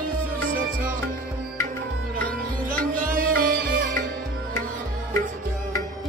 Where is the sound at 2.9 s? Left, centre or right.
Right.